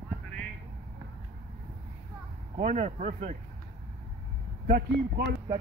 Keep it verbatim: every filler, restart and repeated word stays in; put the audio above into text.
Corner, perfect. Takim prend.